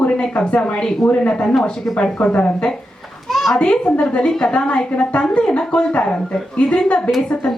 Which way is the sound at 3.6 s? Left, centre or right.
Left.